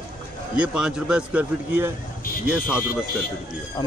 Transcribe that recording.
ये 5 रुपये square feet की है, ये 7 रुपये स्क्वायर फीट की है।